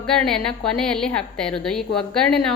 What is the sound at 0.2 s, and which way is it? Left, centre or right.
A woman's voice, centre.